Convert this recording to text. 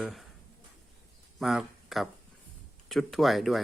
มากับ ชุดถ้วยด้วย